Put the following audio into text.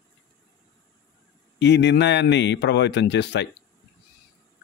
ఈ నిర్ణయాన్ని ప్రభావితం చేస్తాయి.